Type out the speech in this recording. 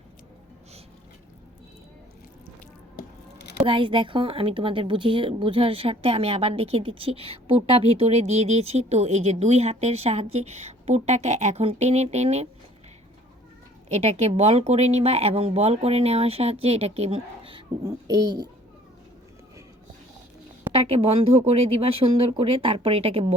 Guys দেখো, আমি তোমাদের বোঝার স্বার্থে আমি আবার দেখিয়ে দিচ্ছি। পুরটা ভিতরে দিয়ে দিয়েছি। তো এই যে দুই হাতের সাহায্যে পুরটাকে এখন টেনে টেনে এটাকে বল করে নিবা এবং বল করে নেওয়ার সাহায্যে এটাকে এইটাকে বন্ধ করে দিবা সুন্দর করে। তারপর এটাকে।